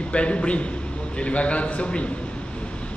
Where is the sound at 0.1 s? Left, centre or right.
Left.